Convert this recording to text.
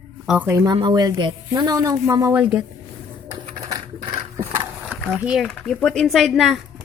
Okay, Mama will get. No. Mama will get. Oh, here. You put inside na.